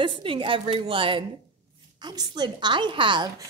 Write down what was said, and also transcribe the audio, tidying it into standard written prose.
Listening, everyone. Excellent. I have